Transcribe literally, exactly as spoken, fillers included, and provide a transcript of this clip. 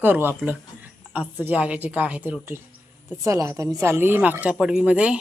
करू आपलं आजचं जे आहे, जे काय आहे ते रुटीन. तर चला, आता मी चालली मागच्या पडवीमध्ये.